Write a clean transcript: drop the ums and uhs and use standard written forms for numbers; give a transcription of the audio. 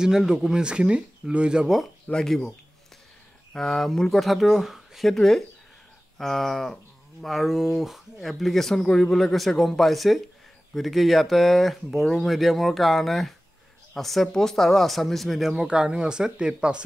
Original ডকুমেণ্টছখিনি লৈ যাব লাগিব। মূল কথাটো সেইটোৱেই। আৰু এপ্লিকেশ্যন কৰিবলৈ কৈছে, গম পাইছেই। গতিকে ইয়াতে বড়ো মিডিয়ামৰ কাৰণে আছে পষ্ট আৰু আছামিজ মিডিয়ামৰ কাৰণেও আছে, টেট পাছ।